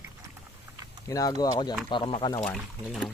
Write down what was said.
Ginagawa ko dyan para makanawan. Ganyan, oh.